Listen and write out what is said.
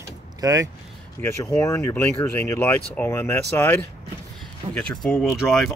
Okay, you got your horn, your blinkers, and your lights all on that side. You got your four-wheel drive